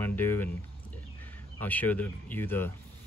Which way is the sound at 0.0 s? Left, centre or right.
Centre.